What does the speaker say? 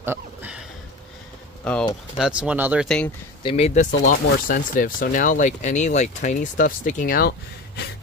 Oh, that's one other thing. They made this a lot more sensitive. So now, like, any like tiny stuff sticking out,